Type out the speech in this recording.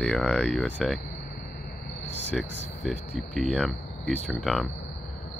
Ohio, USA. 6:50 p.m. Eastern Time.